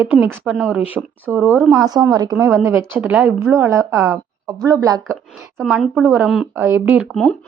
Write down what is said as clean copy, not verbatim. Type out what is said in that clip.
Mix பண்ண ஒரு விஷயம். ஸோ ஒரு மாதம் வரைக்குமே வந்து வச்சதில் இவ்வளோ அவ்வளோ பிளாக்கு. ஸோ மண்புழு உரம் எப்படி இருக்குமோ.